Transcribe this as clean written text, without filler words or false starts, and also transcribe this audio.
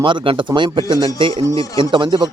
సుమారు గంట సమయం పట్టిందంటే ఎంతమంది.